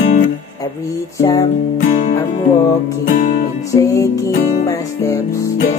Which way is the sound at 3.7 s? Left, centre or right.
Centre.